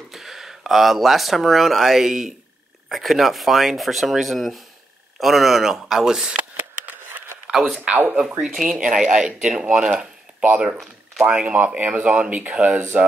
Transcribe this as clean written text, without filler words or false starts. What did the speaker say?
Last time around, I could not find for some reason. Oh, no. I was out of creatine, and I didn't want to bother buying them off Amazon because